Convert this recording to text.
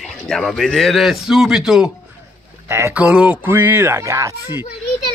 Andiamo a vedere subito. Eccolo qui, ragazzi.